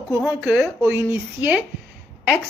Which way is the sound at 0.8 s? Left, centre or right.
Right.